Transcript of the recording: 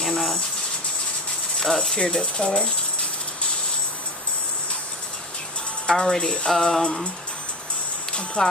In a tear duct color. I already applied.